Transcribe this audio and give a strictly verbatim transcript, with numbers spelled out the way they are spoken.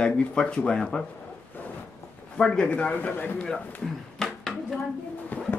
Bag भी फट चुका है यहाँ पर, फट गया गिटार का बैग भी मेरा।